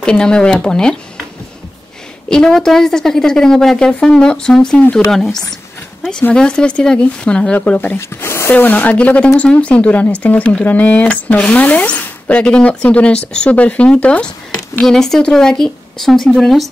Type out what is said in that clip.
Que no me voy a poner. Y luego todas estas cajitas que tengo por aquí al fondo son cinturones. Ay, se me ha quedado este vestido aquí. Bueno, ahora lo colocaré. Pero bueno, aquí lo que tengo son cinturones. Tengo cinturones normales. Por aquí tengo cinturones súper finitos. Y en este otro de aquí son cinturones.